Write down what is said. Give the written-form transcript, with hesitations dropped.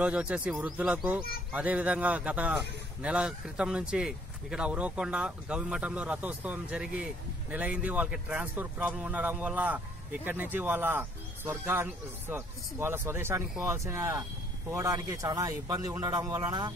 రోజు వచ్చేసి వృద్ధులకు, అదేవిధంగా గత నెల క్రితం నుంచి ఇక్కడ ఉరవకొండ గవిమఠంలో రథోత్సవం జరిగి నెలైంది. వాళ్ళకి ట్రాన్స్పోర్ట్ ప్రాబ్లం ఉండడం వల్ల ఇక్కడి నుంచి వాళ్ళ స్వదేశానికి పోవడానికి చాలా ఇబ్బంది ఉండడం వలన.